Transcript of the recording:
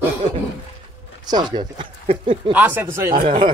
Sounds good. I said the same thing.